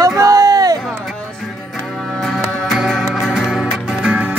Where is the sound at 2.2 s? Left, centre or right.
Centre.